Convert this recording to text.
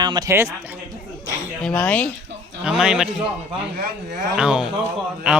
มาเทส ได้ไหม เอาไมค์มาเทส เอา